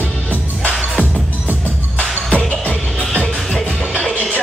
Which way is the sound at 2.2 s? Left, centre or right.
Left.